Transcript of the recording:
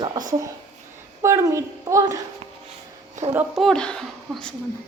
असो, पड मीठ पड, थोडं पड असं म्हणा.